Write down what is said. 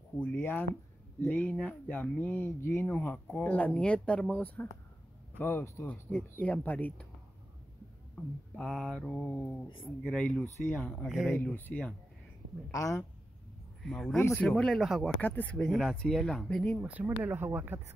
Julián, Lina, Yamí, Gino, Jacob. La nieta hermosa. Todos, todos, todos. Y Amparito. Amparo, Grey Lucía, a Grey Lucía. A Mauricio. Ah, mostrémosle los aguacates, vení. Graciela. Vení, mostrémosle los aguacates.